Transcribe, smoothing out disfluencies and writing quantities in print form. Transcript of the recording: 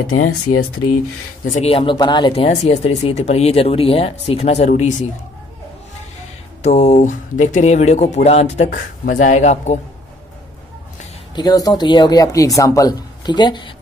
लेते हैं CS3, जैसे कि हम लोग बना लेते हैं CS3 C triple, ये ज़रूरी है, सीखना ज़रूरी सीख। तो देखते रहिए वीडियो को पूरा अंत तक, मज़ा आएगा आपको। ठीक है दोस्तों, तो ये हो गई आपकी एग्जाम्पल। ठीक है।